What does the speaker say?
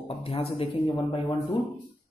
अब ध्यान से देखेंगे one by one tool.